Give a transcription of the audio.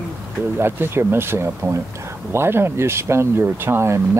I think you're missing a point. Why don't you spend your time